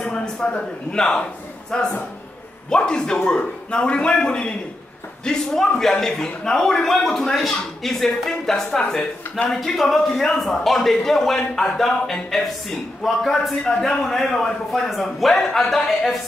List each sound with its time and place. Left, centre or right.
0.0 s a man's voice: centre